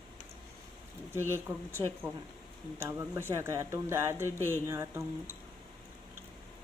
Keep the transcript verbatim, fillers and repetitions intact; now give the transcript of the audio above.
Sige kog check kung tawag ba siya kay atong the other day nga atong.